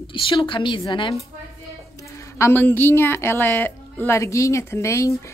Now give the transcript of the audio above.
Estilo camisa, né? A manguinha, ela é larguinha também.